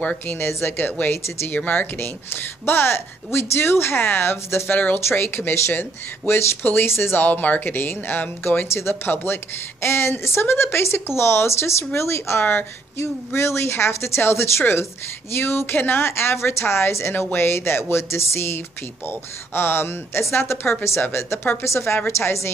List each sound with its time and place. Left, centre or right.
0.0 s speech: left
0.4 s speech: left
4.6 s speech: left
5.2 s speech: left
8.6 s a woman's voice: left